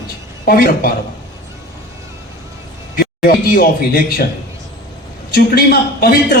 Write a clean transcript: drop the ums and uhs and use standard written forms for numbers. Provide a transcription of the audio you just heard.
છે. પવિત્ર પર્વ, પ્યોરિટી ઓફ ઇલેક્શન. ચૂંટણીમાં પવિત્ર.